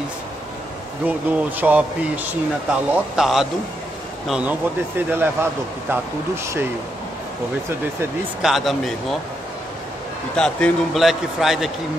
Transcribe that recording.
Do Shopping China tá lotado. Não, não vou descer de elevador, que tá tudo cheio. Vou ver se eu descer de escada mesmo, ó. E tá tendo um Black Friday aqui.